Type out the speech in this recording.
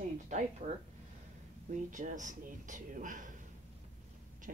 Change diaper. We just need to.